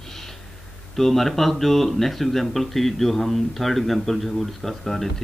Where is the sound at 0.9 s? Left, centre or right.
Centre.